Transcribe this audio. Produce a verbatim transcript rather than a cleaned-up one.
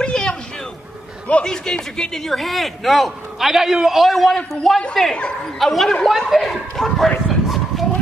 What ails you? Look. These games are getting in your head. No, I got you. All I wanted for one thing. I wanted one thing for Christmas. I wanted